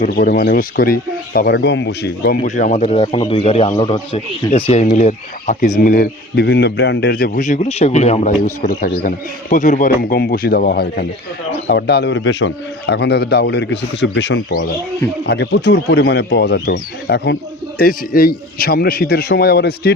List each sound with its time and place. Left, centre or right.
0.0 s a man's voice: left